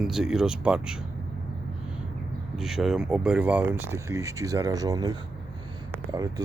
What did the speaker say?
Nędzy i rozpaczy. Dzisiaj ją oberwałem z tych liści zarażonych, ale to